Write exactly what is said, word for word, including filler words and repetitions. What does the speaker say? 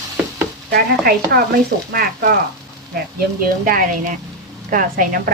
ก็ถ้าใครชอบไม่สุกมากก็แบบเยิ้มๆได้เลยนะ ก็ใส่น้ำปลา